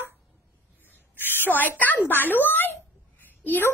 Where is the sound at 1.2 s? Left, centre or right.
Left.